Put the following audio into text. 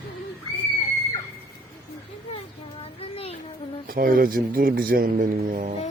Kayracığım dur bir canım benim ya.